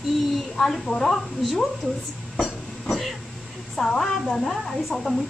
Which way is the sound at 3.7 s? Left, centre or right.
Centre.